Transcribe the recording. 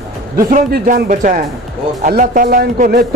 दूसरों की जान बचाए हैं। अल्लाह ताला इनको नेक।